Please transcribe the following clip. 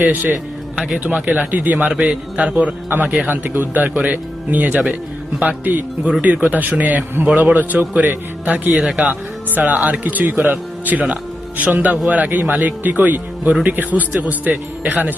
এসে আগে তোমাকে লাঠি দিয়ে মারবে, তারপর আমাকে এখান থেকে উদ্ধার করে নিয়ে যাবে। বাঘটি গরুটির কথা শুনে বড় বড় চোখ করে তাকিয়ে থাকা ছাড়া আর কিছুই করার ছিল না। সন্ধ্যা হওয়ার আগেই মালিক ঠিকই গরুটিকে খুঁজতে খুঁজতে এখানে।